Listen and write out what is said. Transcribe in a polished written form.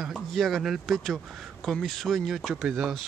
llaga en el pecho, con mi sueño hecho pedazos.